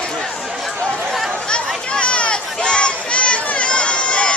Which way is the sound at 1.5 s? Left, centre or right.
Left.